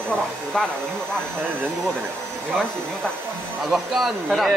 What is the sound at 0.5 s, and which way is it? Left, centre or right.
Speech, centre.